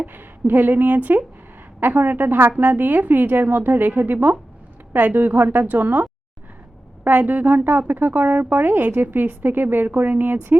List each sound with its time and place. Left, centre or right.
0.1 s a woman's voice: right